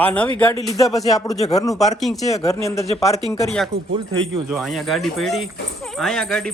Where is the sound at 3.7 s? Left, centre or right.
Right.